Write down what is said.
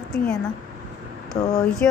हैं ना। तो ये।